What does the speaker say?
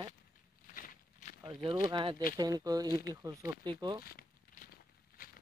और ज़रूर आएँ, देखें इनको, इनकी खूबसूरती को।